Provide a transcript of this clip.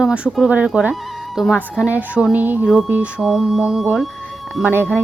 আমার শুক্রবারের করা, তো মাঝখানে শনি, রবি, সোম, মঙ্গল, মানে এখানে।